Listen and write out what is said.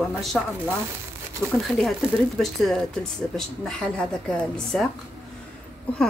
ما شاء الله. دوك نخليها تبرد باش تنحل هذاك اللصاق. وها.